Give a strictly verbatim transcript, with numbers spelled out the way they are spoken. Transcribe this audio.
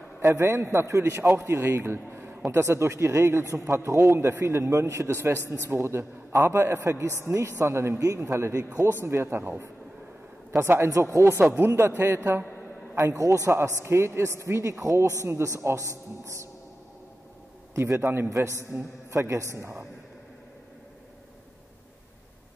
Erwähnt natürlich auch die Regel und dass er durch die Regel zum Patron der vielen Mönche des Westens wurde. Aber er vergisst nicht, sondern im Gegenteil, er legt großen Wert darauf, dass er ein so großer Wundertäter, ein großer Asket ist, wie die Großen des Ostens, die wir dann im Westen vergessen haben.